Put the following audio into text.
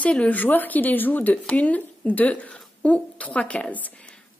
Le joueur qui les joue de 1, 2 ou 3 cases.